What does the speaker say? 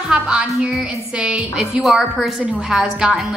Hop on here and say, if you are a person who has gotten